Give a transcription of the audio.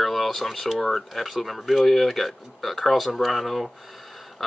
Parallel of some sort. Absolute Memorabilia. Got Carl Zambrano.